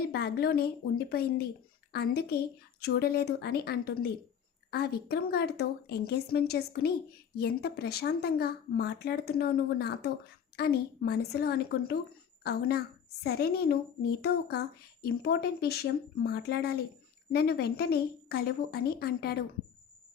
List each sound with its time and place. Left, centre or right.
0.1 s a woman's voice: left